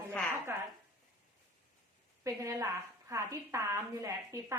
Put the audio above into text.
ค่ะ เฮาก็เป็นจั่งใดล่ะ ถ้าติดตามนี่แหละ ติดตาม